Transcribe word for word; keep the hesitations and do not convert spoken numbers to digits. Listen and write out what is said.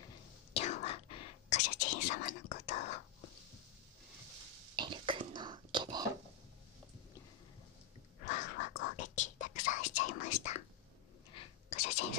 今日はご主人様のことをエルくんの毛でふわふわ攻撃たくさんしちゃいました。ご主人。